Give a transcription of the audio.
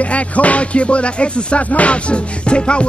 Act hard, kid, but I exercise my options. Take power.